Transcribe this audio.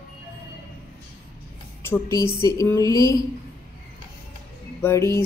छोटी सी इमली, बड़ी।